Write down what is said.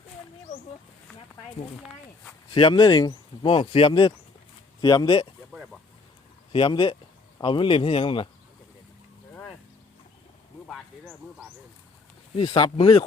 ยับไปเด้อยาย เสียมเด้อนี่มองเสียมเด้ เสียมเด้ เสียมบ่ได้บ่ เสียมเด้ เอามันเล่นให้หยังนั่นน่ะ เฮ้ย มือบาดเด้อ มือบาดเด้อ นี่สับมือ